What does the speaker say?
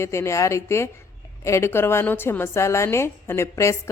તેને આ રીતે એડ કરવાનો છે મસાલાને અને પ્રેસ.